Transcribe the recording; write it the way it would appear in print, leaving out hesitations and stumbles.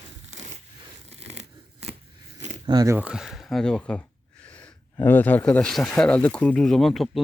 Hadi bakalım. Hadi bakalım. Evet arkadaşlar, herhalde kuruduğu zaman toplanır.